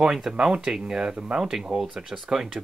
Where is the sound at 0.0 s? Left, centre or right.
Centre.